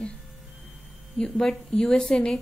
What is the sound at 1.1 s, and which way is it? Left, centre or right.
A woman's voice, centre.